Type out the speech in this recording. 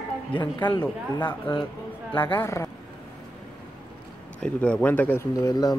Giancarlo, la garra. Ahí tú te das cuenta que son de verdad.